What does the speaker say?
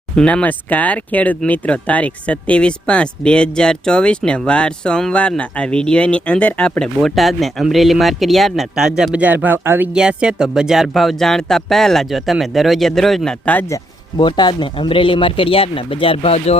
નમસ્કાર ખેડૂત મિત્રો, તારીખ 27/5/2024ને વાર સોમવારના આ વિડીયોની અંદર આપણે બોટાદને અમરેલી માર્કેટ યાર્ડના તાજા બજાર ભાવ આવી ગયા છે. તો બજાર ભાવ જાણતા પહેલાં જો તમે દરરોજે દરરોજના તાજા બોટાદને અમરેલી માર્કેટ યાર્ડના બજાર ભાવ જોવા.